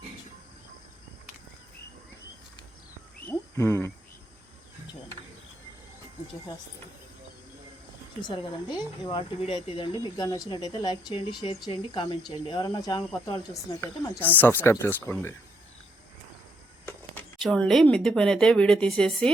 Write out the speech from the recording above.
చూడండి, నేను చేసేస్తాను. చూసారు కదండి, ఇవాళ వీడియో అయితే ఇదండి. మీకు కానీ నచ్చినట్టయితే లైక్ చేయండి, షేర్ చేయండి, కామెంట్ చేయండి. ఎవరన్నా ఛానల్ కొత్త వాళ్ళు చూస్తున్నట్టయితే మన ఛానల్ సబ్స్క్రైబ్ చేసుకోండి. చూడండి, మిద్ది పైన అయితే వీడియో తీసేసి.